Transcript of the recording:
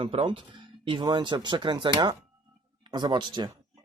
Prąd i w momencie przekręcenia, zobaczcie.